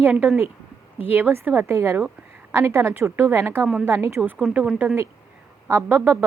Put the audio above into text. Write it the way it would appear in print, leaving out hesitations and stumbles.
అంటుంది. ఏ వస్తువు అత్తయ్య గారు అని తన చుట్టూ వెనక ముందు అన్నీ చూసుకుంటూ ఉంటుంది. అబ్బబ్బబ్బ.